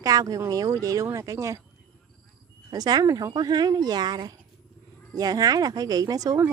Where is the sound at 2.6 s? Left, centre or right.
Right.